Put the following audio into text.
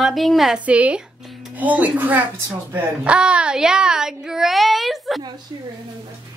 Not being messy. Holy crap, it smells bad in here. Yeah, Grace. No, she ran in there.